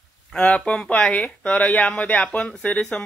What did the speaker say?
Pump आहे. तर यामध्ये आपण सेरी.